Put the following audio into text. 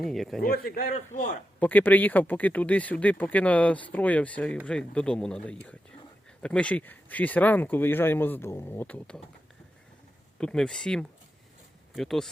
Ні, звісно. Ростик, дай раствор. Поки приїхав, поки туди-сюди, поки настроївся, і вже й додому треба їхати. Так ми ще й в 6 ранку виїжджаємо з дому. Ото так. Тут ми в 7. І ото.